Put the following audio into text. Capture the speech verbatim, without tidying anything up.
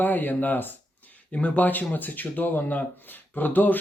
Нас. І ми бачимо це чудово на продовженні.